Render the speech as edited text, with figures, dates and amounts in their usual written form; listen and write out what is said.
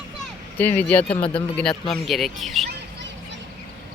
Dün video atamadım, bugün atmam gerekiyor.